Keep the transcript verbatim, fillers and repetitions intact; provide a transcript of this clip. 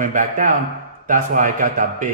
Back down. That's why I got that big.